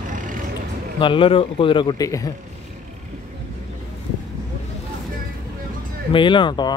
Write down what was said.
നല്ലൊരു കുതിരക്കുട്ടി, മെയിലാണ് കേട്ടോ.